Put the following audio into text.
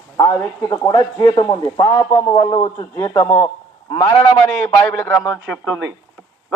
ఆ వ్యక్తికి కూడా జీతం ఉంది. పాపము వల్ల వచ్చు జీతము మరణమని బైబిల్ గ్రంథం చెప్తుంది.